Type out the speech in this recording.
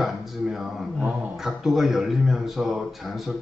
앉으면 각도가 열리면서 자연스럽게.